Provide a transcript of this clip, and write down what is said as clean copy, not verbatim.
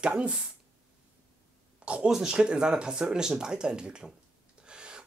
Ganz großen Schritt in seiner persönlichen Weiterentwicklung.